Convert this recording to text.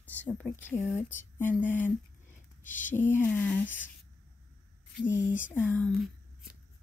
Super cute. And then she has these.